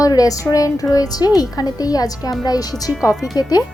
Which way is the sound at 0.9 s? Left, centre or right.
Left.